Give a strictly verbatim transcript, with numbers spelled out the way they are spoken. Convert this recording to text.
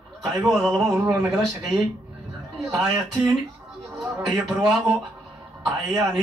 Qaybahooda laba urur oo nagala shaqeeyey, Aayatiin iyo Barwaaqo ayaan.